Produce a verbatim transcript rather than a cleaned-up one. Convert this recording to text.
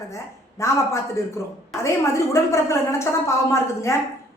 நாம பார்த்துட்டு இருக்கிறோம். அதே மாதிரி உடன்பிறப்புகளை நினைச்சாதான் பாவமா இருக்குதுங்க.